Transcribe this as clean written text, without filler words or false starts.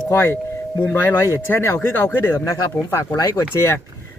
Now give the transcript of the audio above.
ค่อยมุมน้อยร้อยเอ็ด Channel คือเก่าคือเดิมนะครับผมฝากกดไลค์กดแชร์